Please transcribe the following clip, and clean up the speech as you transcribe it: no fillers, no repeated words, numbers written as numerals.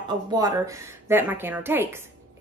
Of water that my canner takes.